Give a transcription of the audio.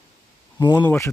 3 വർഷ.